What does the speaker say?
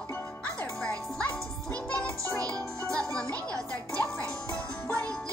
Other birds like to sleep in a tree, but flamingos are different. Wouldn't